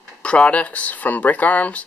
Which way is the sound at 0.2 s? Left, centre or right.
Centre.